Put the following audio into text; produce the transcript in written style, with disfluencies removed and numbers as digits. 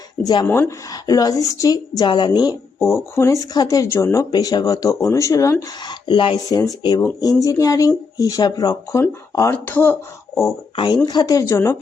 যেমন লজিস্টিক, জ্বালানি ও খনিজ খাতের জন্য পেশাগত অনুশীলন লাইসেন্স এবং ইঞ্জিনিয়ারিং, হিসাবরক্ষণ, অর্থ ও আইন খাতের জন্য।